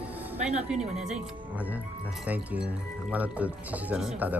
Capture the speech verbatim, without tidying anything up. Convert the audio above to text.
पानी नपिउने भने चाहिँ। हजुर, ल thank you. मलाई त चिसो छ, तातो।